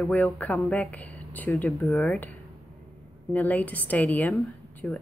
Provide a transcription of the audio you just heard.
I will come back to the bird in a later stadium to